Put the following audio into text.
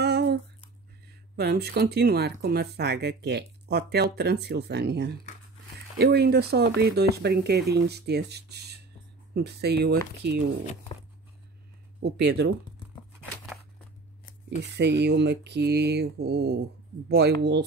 Vamos continuar com uma saga que é Hotel Transilvânia. Eu ainda só abri dois brinquedinhos destes. Me saiu aqui o Pedro. E saiu-me aqui o Boy Wolf.